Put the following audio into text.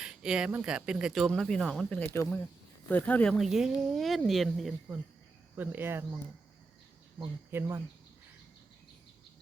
แอร์มันก็เป็นกระโจมเนาะพี่น้องมันเป็นกระโจมมันก็เปิดเข้าเดียวมันก็เย็นเย็นเย็นพุ่นเพิ่นแอร์มอง มองเห็นมัน